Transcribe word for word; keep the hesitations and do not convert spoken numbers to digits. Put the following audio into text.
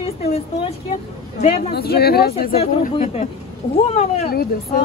Чисті листочки, де в нас є площа це зробити. Гумове Люди, все.